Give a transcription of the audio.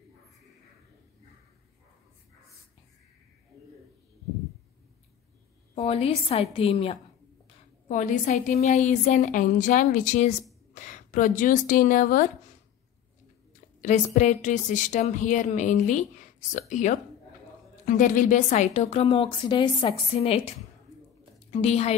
Polycythemia. Polycythemia is an enzyme which is produced in our respiratory system here mainly. So here there will be a cytochrome oxidase succinate.